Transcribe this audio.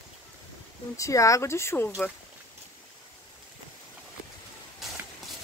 Um Tiago de chuva.